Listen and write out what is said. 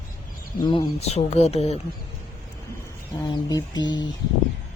Sugar, BP.